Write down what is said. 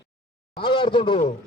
బాగా ఆడుతుండ్రు.